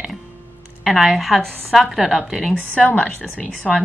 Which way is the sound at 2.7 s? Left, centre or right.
Left.